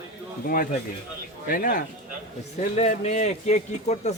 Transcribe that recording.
ঘুমায় থাকে, তাই না? ছেলে মেয়ে কে কি করতেছে।